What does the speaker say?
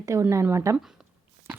అయితే ఉన్నాయన్నమాట.